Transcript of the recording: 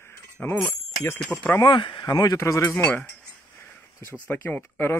Оно, если под прома, оно идет разрезное. То есть вот с таким вот